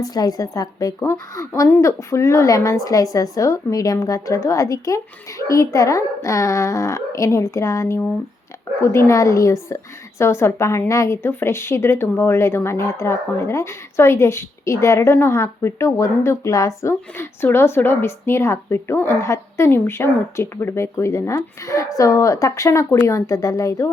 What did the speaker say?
Slices ಹಾಕಬೇಕು. ಒಂದು full lemon slices medium ಗಾತ್ರದ್ದು. ಅದಕ್ಕೆ ಈ ಥರ ಏನು ಹೇಳ್ತೀರಾ ನೀವು, ಪುದೀನ ಲೀವ್ಸ್. ಸೊ ಸ್ವಲ್ಪ ಹಣ್ಣಾಗಿತ್ತು, ಫ್ರೆಶ್ ಇದ್ದರೆ ತುಂಬ ಒಳ್ಳೆಯದು ಮನೆ ಹತ್ರ ಹಾಕ್ಕೊಂಡಿದ್ರೆ. ಸೊ ಇದೆರಡನ್ನೂ ಹಾಕಿಬಿಟ್ಟು ಒಂದು ಗ್ಲಾಸು ಸುಡೋ ಸುಡೋ ಬಿಸಿನೀರು ಹಾಕಿಬಿಟ್ಟು ಒಂದು 10 ನಿಮಿಷ ಮುಚ್ಚಿಟ್ಬಿಡಬೇಕು ಇದನ್ನು. ಸೊ ತಕ್ಷಣ ಕುಡಿಯುವಂಥದ್ದಲ್ಲ ಇದು.